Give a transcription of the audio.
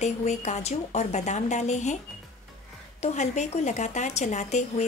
हुए काजू और बादाम डाले हैं। तो हलवे को लगातार चलाते हुए।